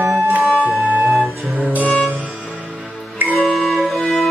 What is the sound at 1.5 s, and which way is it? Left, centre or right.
Music, right.